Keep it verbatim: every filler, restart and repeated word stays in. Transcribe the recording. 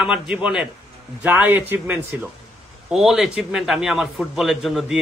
আমার জীবনের যা অ্যাচিভমেন্ট ছিল, অল অ্যাচিভমেন্ট আমি আমার ফুটবলের জন্য দিয়ে।